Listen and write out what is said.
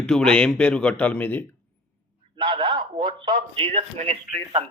యూట్యూబ్లో ఏం పేరు కొట్టాలి మీది? నాదా words of Jesus ministries అని.